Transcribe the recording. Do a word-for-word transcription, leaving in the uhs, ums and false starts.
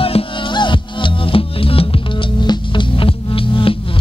(no speech)